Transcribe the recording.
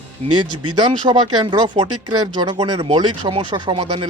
নিজ বিধানসভা কেন্দ্র ফটিকরায়ের জনগণের মৌলিক সমস্যা সমাধানের।